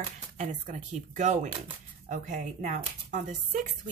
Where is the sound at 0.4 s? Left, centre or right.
Right.